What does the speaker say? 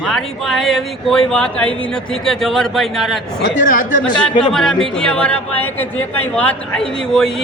મારી પાસે એવી કોઈ વાત આવી નથી કે જવાહરભાઈ નારાજ છે. અત્યારે હાજર નથી. કદાચ તમારા મીડિયા વાળા પાસે કે જે કઈ વાત આવી હોય.